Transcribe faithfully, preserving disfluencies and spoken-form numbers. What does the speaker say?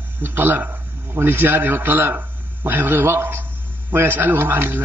في الطلب والاجتهاد في الطلب وحفظ الوقت، ويسألهم عن.